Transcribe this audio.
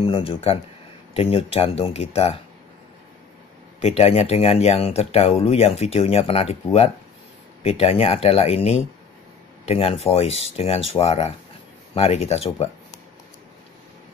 Menunjukkan denyut jantung kita. Bedanya dengan yang terdahulu yang videonya pernah dibuat, bedanya adalah ini dengan voice, dengan suara. Mari kita coba.